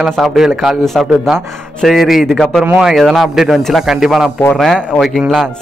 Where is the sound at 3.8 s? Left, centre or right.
Centre.